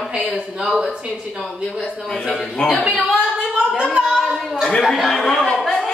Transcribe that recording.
Pay us no attention, don't give us no attention. They'll be the ones we want the most. And then we do wrong.